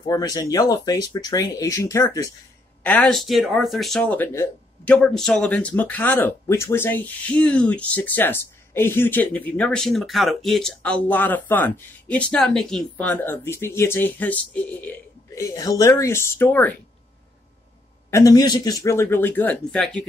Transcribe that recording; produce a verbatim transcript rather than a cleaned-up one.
Performers in yellowface portraying Asian characters, as did Arthur Sullivan, uh, Gilbert and Sullivan's Mikado, which was a huge success, a huge hit. And if you've never seen the Mikado, it's a lot of fun. It's not making fun of these people. It's a, his, a, a hilarious story. And the music is really, really good. In fact, you can